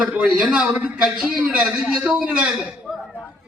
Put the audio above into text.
ஏன்னா அவருக்கு கட்சியும் கிடையாது, எதுவும் கிடையாது.